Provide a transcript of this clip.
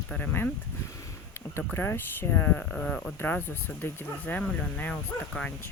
Експеримент, то краще одразу садити в землю, не у стаканчик.